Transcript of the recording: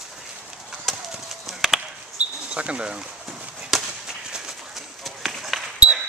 Second down.